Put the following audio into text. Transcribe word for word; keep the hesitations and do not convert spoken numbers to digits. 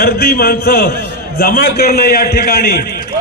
गर्दी माणसं जमा करणं या ठिकाणी.